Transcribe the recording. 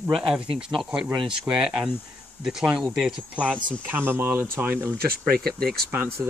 Everything's not quite running square, and the client will be able to plant some camomile and thyme. It'll just break up the expanse of